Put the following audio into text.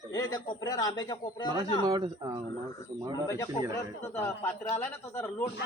हे त्या कोपऱ्यावर, आंब्याच्या कोपऱ्यावर आहे ना, मगाशी मला वाटतं आंब्याच्या कोपऱ्यावर तिथं पात्र आलाय ना, तो जरा लोट.